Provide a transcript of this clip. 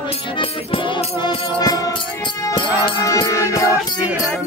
Там.